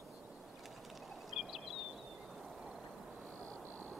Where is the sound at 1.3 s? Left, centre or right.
Centre.